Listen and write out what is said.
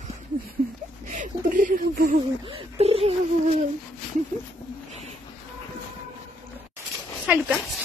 Bravo, bravo. Hi, Luca.